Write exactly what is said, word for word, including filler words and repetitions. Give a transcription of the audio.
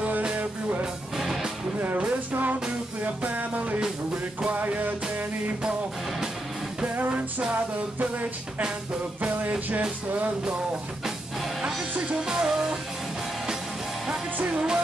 Everywhere. There is no nuclear family required anymore. Parents are the village and the village is the law. I can see tomorrow, I can see the world.